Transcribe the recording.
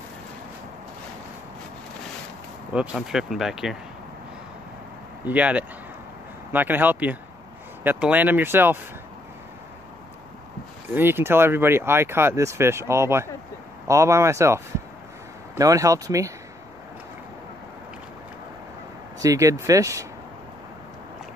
Whoops, I'm tripping back here. You got it. I'm not gonna help you. You have to land them yourself. And you can tell everybody I caught this fish all by myself. No one helped me. See a good fish?